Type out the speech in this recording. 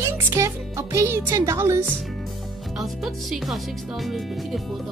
Thanks, Kevin. I'll pay you $10. I was about to say it cost $6, but you get $4.